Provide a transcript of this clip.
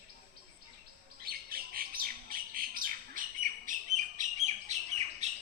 (no speech)